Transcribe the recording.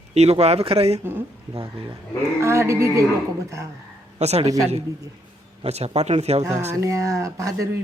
એ લોકો આવે ખરા અહીંયા? વાહ ભાઈ વાહ. આડી બીજે લોકો બધા આવે. અષાઢી બીજે? અષાઢી બીજે. અચ્છા, પાટણથી આવતા હશે. અને આ ભાદરવી.